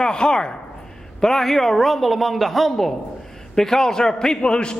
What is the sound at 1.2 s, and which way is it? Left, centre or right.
A man's voice, centre.